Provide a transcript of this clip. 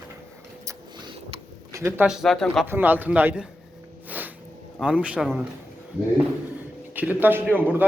Kilit taşı zaten kapının altındaydı. Almışlar onu. Ne? Kilit taşı diyorum burada.